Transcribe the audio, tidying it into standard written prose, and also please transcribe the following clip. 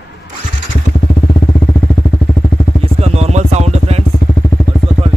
इसका normal sound है friends, और इसका थोड़ा।